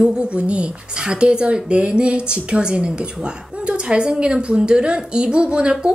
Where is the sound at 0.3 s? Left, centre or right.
Right.